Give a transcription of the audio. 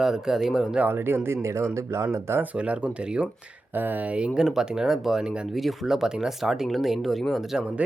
இருக்குது. அதே மாதிரி வந்து ஆல்ரெடி வந்து இந்த இடம் வந்து விளாண்டது தான். ஸோ எல்லாருக்கும் தெரியும். எங்கேன்னு பார்த்தீங்கன்னா, இப்போ நீங்கள் அந்த வீடியோ ஃபுல்லாக பார்த்தீங்கன்னா ஸ்டார்டிங்லேருந்து எண்டு வரைக்குமே வந்துட்டு நம்ம வந்து.